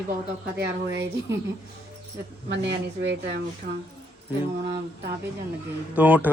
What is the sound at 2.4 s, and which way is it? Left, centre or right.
Speech, right.